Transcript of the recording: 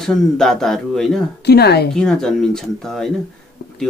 दाताहरू होइन किन आए, किन जन्मिन्छन् त होइन? त्यो।